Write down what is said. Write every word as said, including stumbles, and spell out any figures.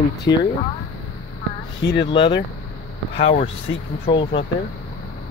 Interior, heated leather, power seat controls right there.